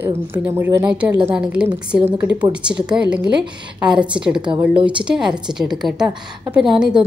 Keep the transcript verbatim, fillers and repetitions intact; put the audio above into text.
പിന്നെ മുഴുവനായിട്ടുള്ളതാണെങ്കിൽ മിക്സിയിലൊന്ന് കൂടി പൊടിച്ചെടുക്കുക, അല്ലെങ്കിൽ അരച്ചിട്ടെടുക്കുക, വെള്ളം ഒഴിച്ചിട്ട് അരച്ചിട്ടെടുക്കുക കേട്ടോ. അപ്പോൾ ഞാനിതൊന്ന്